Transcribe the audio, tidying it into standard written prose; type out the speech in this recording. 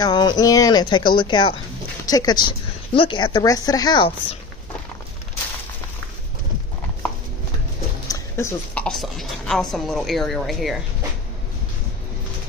On in and take a look out, take a look at the rest of the house. This is awesome, awesome little area right here.